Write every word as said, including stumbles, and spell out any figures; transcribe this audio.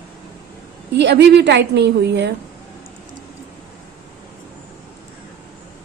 ये अभी भी टाइट नहीं हुई है।